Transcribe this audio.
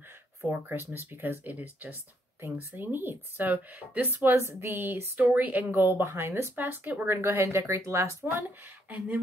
for Christmas because it is just things they need. So this was the story and goal behind this basket. We're going to go ahead and decorate the last one, and then